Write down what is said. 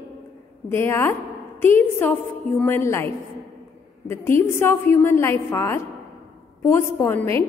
They are thieves of human life. The thieves of human life are postponement.